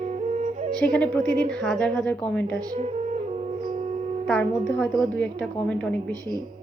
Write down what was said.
সেখানে প্রতিদিন হাজার হাজার কমেন্ট আসে, তার মধ্যে হয়তোবা দুই একটা কমেন্ট অনেক বেশি।